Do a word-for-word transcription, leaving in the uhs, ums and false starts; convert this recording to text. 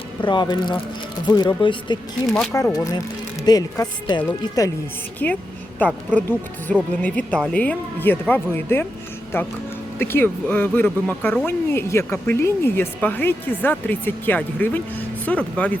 Правильно, вироби ось такі макарони Дель Кастелло італійські. Так, продукт зроблений в Італії, є два види. Так, такі е, вироби макаронні, є капеліні, є спагетті за тридцять п'ять гривень сорок два відсотки.